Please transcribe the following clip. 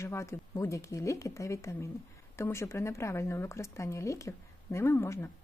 Вживати будь-які ліки та вітаміни, тому що при неправильному використанні ліків ними можна.